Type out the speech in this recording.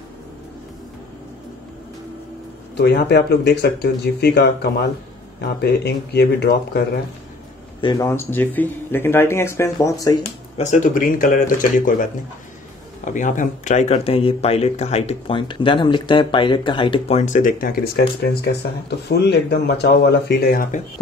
तो यहाँ पे आप लोग देख सकते हो जिफी का कमाल, यहाँ पे इंक ये भी ड्रॉप कर रहा है, ये लॉन्च जिफी। लेकिन राइटिंग एक्सपीरियंस बहुत सही है। वैसे तो ग्रीन कलर है तो चलिए कोई बात नहीं। अब यहाँ पे हम ट्राई करते हैं ये पायलट का hi tech point. Then हम लिखते हैं पायलट का hi tech point से, देखते हैं कि इसका एक्सपीरियंस कैसा है। तो फुल एकदम मचाओ वाला फील है यहाँ पे।